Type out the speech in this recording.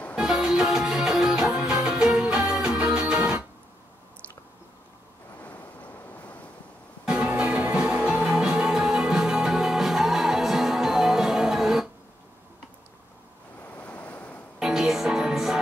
Distance.